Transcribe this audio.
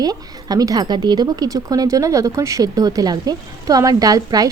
আমি ঢাকা দিয়ে দেবো কিছুক্ষণের জন্য, যতক্ষণ সেদ্ধ হতে লাগবে। তো আমার ডাল প্রায়